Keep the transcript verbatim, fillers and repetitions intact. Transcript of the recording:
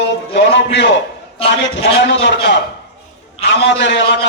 জনপ্রিয়, তাকে খেলানো দরকার। আমাদের এলাকা।